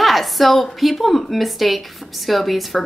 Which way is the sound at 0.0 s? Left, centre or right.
Centre.